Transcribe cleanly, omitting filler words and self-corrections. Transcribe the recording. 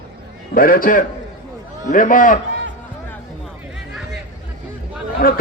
বাইরেছে lemon.